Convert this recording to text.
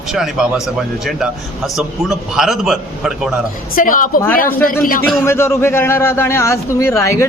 पक्ष आणि बाबासाहेबांचा झेंडा हा संपूर्ण भारतभर फडकवणार आहोत. सर, पुढे आमदारकीला महाराष्ट्रातून किती उमेदवार उभे करणार आहात आणि आज तुम्ही रायगड